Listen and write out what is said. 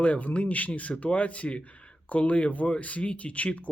Але в нинішній ситуації, коли в світі чітко